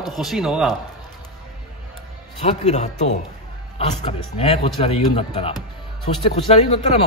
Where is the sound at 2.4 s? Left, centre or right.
Left.